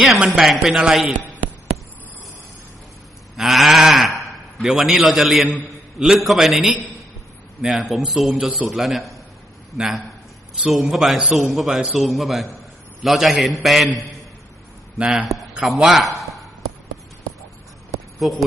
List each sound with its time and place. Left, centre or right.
0.0 s a man's voice: centre
3.3 s livestock: centre
4.6 s a man's voice: centre
10.7 s a man's voice: centre
14.9 s speech: centre
15.6 s a man's voice: centre